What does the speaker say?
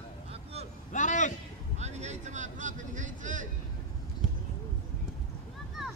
Acolo! Rareș! Hai, Mihaiță, mai aproape, Mihaiță!